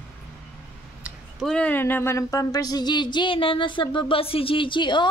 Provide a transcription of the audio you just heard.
Puno na naman ang pampers si Gigi. Na nasa baba si Gigi, oh.